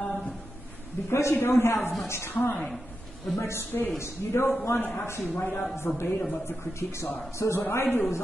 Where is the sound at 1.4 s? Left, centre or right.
Left.